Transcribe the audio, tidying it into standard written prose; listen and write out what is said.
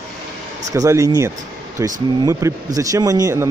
Сказали нет. То есть зачем они...